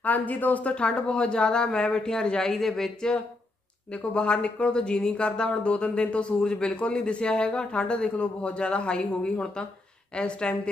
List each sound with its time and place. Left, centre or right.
0.0 s speech: left; by 3.2 s centre
3.9 s speech: left